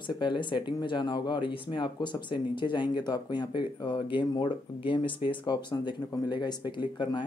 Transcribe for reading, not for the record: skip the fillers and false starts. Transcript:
सबसे पहले सेटिंग में जाना होगा और इसमें आपको सबसे नीचे जाएंगे तो आपको यहाँ पे game mode, game space का ऑप्शन देखने को मिलेगा, इस पर क्लिक करना है।